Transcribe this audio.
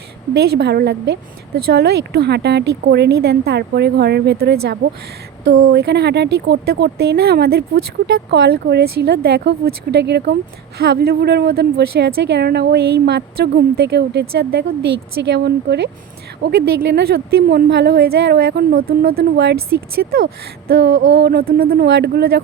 বেশ ভালো লাগবে। তো চলো একটু হাঁটাহাঁটি করে নিই, দেন তারপরে ঘরের ভেতরে যাব। তো এখানে হাঁটাহাঁটি করতে করতেই না আমাদের পুচকুটা কল করেছিল। দেখো পুচকুটা কীরকম হাবলু বুড়োর মতন বসে আছে, কেননা ও এই মাত্র ঘুম থেকে উঠেছে। আর দেখো দেখছে কেমন করে, ওকে দেখলে না সত্যি মন ভালো হয়ে যায়। আর ও এখন নতুন নতুন ওয়ার্ড শিখছে, তো ও নতুন নতুন ওয়ার্ডগুলো যখন